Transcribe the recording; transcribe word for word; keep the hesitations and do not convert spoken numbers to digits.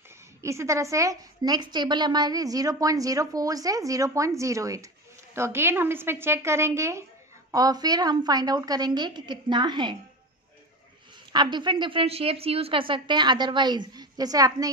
इसी तरह से नेक्स्ट टेबल है हमारी zero point zero four से zero point zero eight. तो अगेन हम इसमें चेक करेंगे और फिर हम फाइंड आउट करेंगे कि कितना है। आप different different shapes use कर सकते हैं, अदरवाइज जैसे आपने।